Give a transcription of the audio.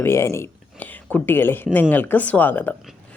ദേവയാനിയും. കുട്ടികളെ, നിങ്ങൾക്ക് സ്വാഗതം.